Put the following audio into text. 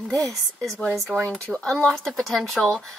This is what is going to unlock the potential